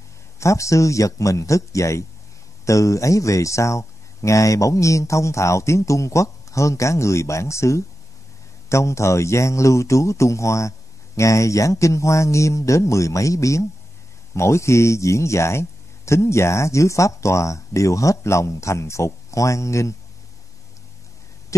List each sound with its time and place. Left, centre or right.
0.4 s speech: left